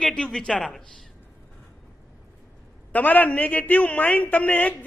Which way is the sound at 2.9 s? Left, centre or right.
Left.